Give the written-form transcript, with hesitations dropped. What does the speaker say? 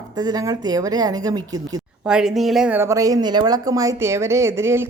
ഭക്തജനങ്ങൾ തേവരെ അനുഗമിക്കുന്നു. വഴിനീളെ നിറപറയും നിലവിളക്കുമായി തേവരെ എതിരേൽക്കാൻ.